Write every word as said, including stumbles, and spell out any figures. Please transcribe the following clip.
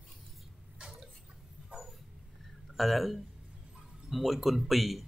ឥឡូវមួយគុណពីរ។